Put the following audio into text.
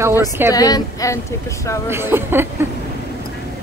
Our cabin. And take a shower. Like.